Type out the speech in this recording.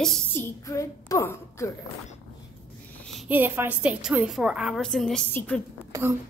Secret bunker. And if I stay 24 hours in this secret bunker,